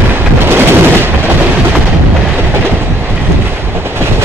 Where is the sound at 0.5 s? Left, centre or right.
Right.